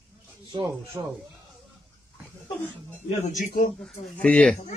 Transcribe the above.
Σόου, σόου. Για τον Τσίκο. Φύγε.